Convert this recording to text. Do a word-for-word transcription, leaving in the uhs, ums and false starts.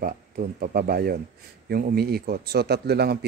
Doon, papabayon. Yung umiikot. So, tatlo lang ang